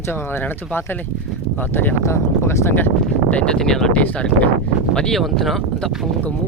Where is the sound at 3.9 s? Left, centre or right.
Left.